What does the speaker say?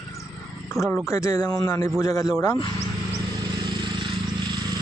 Total look అయితే ఈ విధంగా ఉందండి పూజ గదిలో కూడా.